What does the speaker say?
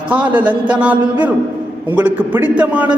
கால லன் தனாலுல் பிர், உங்களுக்கு பிடித்தமான.